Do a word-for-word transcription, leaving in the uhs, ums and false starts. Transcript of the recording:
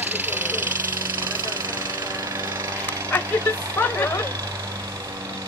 I just.